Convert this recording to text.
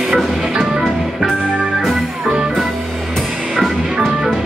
(no speech)